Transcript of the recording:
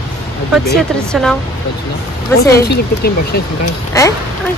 Pode ser tradicional. Tradicional. Você... Não precisa, porque eu tenho bastante em casa. É? Ah,